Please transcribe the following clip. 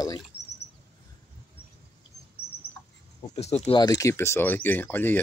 Hein? Vou para esse outro lado aqui, pessoal. Olha aqui, olha aí.